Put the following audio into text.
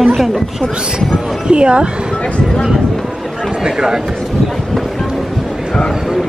Kind of shops here.